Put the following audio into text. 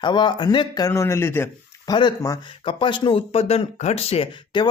આવા અનેક કારણોને લીધે ભારતમાં કપાસનું ઉત્પાદન ઘટશે તેવા.